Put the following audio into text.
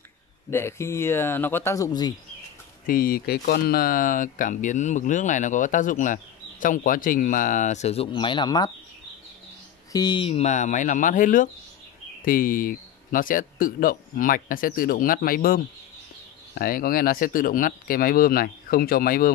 Để khi nó có tác dụng gì thì cái con cảm biến mực nước này nó có tác dụng là trong quá trình mà sử dụng máy làm mát, khi mà máy làm mát hết nước thì nó sẽ tự động mạch, nó sẽ tự động ngắt máy bơm. Đấy, có nghĩa là nó sẽ tự động ngắt cái máy bơm này, không cho máy bơm.